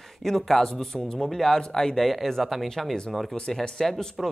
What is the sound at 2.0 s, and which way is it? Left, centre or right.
Speech, centre.